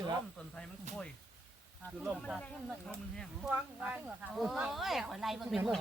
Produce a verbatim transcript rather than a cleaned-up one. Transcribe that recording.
ล่มต้นไทรมันค่อย คือล่ม ล่มมันแห้ง โอ้ยขอไล่เบิ่ง